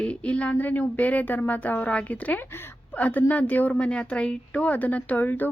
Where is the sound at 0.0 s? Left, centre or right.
Centre.